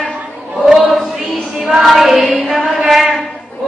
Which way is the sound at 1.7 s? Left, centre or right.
Centre.